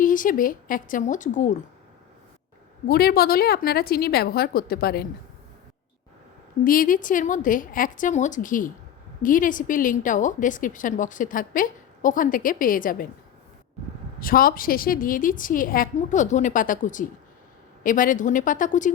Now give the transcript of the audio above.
হিসেবে 1 চামচ গুড়। গুড়ের বদলে আপনারা চিনি ব্যবহার করতে পারেন। দিয়ে দিচ্ছি এর মধ্যে 1 চামচ ঘি। ঘি রেসিপির লিঙ্কটাও ডেসক্রিপশান বক্সে থাকবে, ওখান থেকে পেয়ে যাবেন। সব শেষে দিয়ে দিচ্ছি এক মুঠো ধনে পাতা কুচি। এবারে ধনে পাতা কুচি।